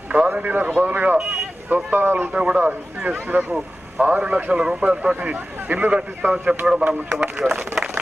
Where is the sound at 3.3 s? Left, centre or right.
Right.